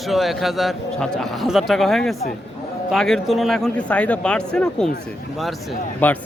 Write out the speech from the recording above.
1000। 1000 টাকা হয়ে গেছে। তো আগের তুলনায় এখন কি চাহিদা বাড়ছে না কমছে? বাড়ছে। বাড়ছে।